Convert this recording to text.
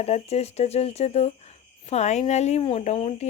কাটার চেষ্টা চলছে। তো ফাইনালি মোটামুটি।